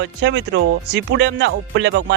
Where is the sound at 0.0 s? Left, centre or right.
Right.